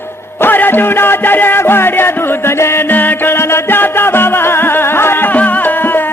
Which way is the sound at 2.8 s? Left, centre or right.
Left.